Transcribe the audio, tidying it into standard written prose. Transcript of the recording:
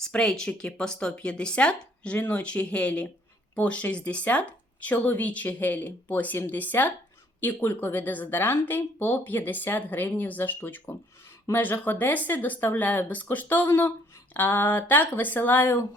Спрейчики по 150, жіночі гелі по 60, чоловічі гелі по 70 і кулькові дезодоранти по 50 гривнів за штучку. В межах Одеси доставляю безкоштовно, а так висилаю.